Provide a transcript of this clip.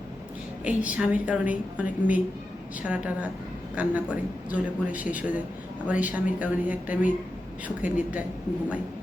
এই স্বামীর কারণেই অনেক মেয়ে সারাটা রাত কান্না করে, জ্বলে পড়ে শেষ হয়ে যায়। আবার এই স্বামীর কারণে একটা মেয়ে সুখের নিদ্রায় ঘুমায়।